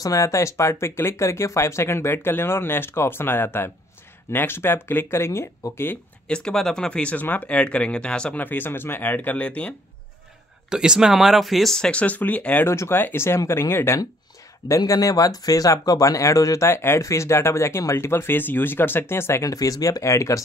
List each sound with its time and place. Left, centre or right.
0.0 s speech: left
6.2 s speech: centre
10.7 s speech: centre
12.6 s speech: left
14.9 s speech: left
19.4 s speech: left